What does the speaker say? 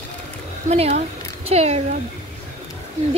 Mani oh, cherub. Hindi.